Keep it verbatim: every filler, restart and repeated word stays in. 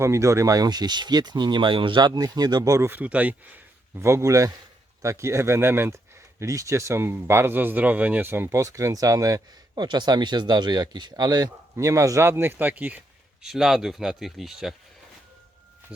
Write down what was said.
Pomidory mają się świetnie, nie mają żadnych niedoborów tutaj. W ogóle taki ewenement. Liście są bardzo zdrowe, nie są poskręcane. O, czasami się zdarzy jakiś, ale nie ma żadnych takich śladów na tych liściach.